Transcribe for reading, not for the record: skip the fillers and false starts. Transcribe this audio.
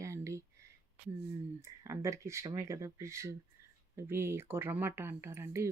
అండి. అందరికీ ఇష్టమే కదా ఫిష్. ఇవి కొర్రమట అంటారండి.